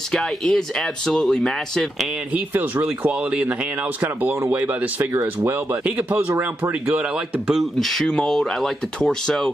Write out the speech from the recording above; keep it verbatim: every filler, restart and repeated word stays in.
Guy is absolutely massive, and he feels really quality in the hand. I was kind of blown away by this figure as well, but he could pose around pretty good. I like the boot and shoe mold. I like the torso.